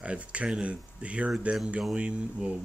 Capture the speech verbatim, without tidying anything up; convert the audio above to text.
I've kind of heard them going. Well,